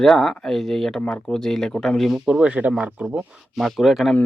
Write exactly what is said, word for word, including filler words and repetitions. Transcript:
এই যে এটা মার্ক করবো, যে লেখাটা আমি রিমুভ করবো সেটা মার্ক করবো। মার্ক করে এখানে আমি।